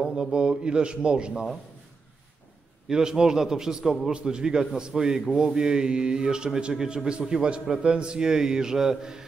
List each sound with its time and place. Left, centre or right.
0.0 s a man's voice: centre
2.9 s a man's voice: centre